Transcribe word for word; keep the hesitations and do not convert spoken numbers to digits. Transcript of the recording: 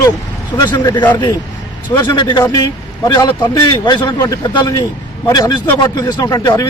సుదర్శన్ రెడ్డి గారిని సుదర్శన్ రెడ్డి గారిని మరి వాళ్ళ తండ్రి వయసు ఉన్నటువంటి పెద్దలని మరి అనుచిత వ్యాఖ్యలు చేసినటువంటి అరవింద్.